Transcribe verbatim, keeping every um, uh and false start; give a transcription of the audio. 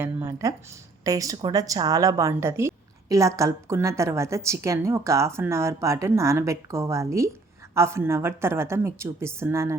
అనమాట. టేస్ట్ కూడా చాలా బాగుంటుంది. ఇలా కలుపుకున్న తర్వాత చికెన్ని ఒక half an hour పాటు నానబెట్టుకోవాలి. Half an hour తర్వాత మీకు చూపిస్తున్నాను.